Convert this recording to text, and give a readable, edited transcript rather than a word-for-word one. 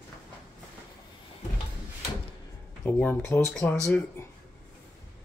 A warm clothes closet.